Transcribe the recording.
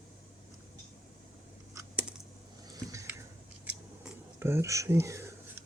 Перший.